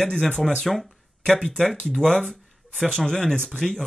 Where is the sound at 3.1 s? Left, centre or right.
Left.